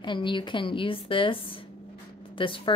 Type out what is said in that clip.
And you can use this first.